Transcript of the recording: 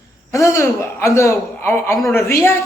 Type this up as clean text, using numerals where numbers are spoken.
அதாவது அந்த அவனோட.